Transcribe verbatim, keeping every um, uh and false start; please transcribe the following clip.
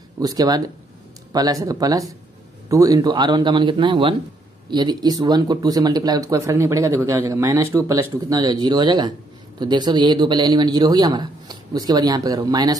उसके बाद प्लस है तो plus two into R one का मान कितना है वन। यदि इस वन को टू से मल्टीप्लाई तो कोई फर्क नहीं पड़ेगा। देखो क्या हो जाएगा, minus two plus two कितना हो जाएगा, जीरो हो जाएगा। तो देख सकते हो यही दो पहले एलिमेंट जीरो हो गया हमारा। उसके बाद यहाँ पे करो माइनस।